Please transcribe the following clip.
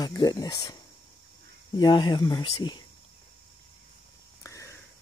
My goodness. Y'all have mercy.